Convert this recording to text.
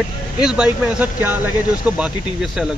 इस बाइक में ऐसा क्या अलग है जो इसको बाकी TVS से अलग?